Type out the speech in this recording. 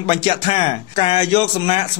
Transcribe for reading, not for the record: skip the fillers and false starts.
បញ្ជាក់ថា ការយកសំណាក